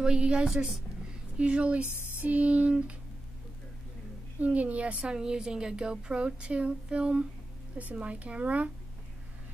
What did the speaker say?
What you guys are usually seeing, and yes, I'm using a GoPro to film. This is my camera.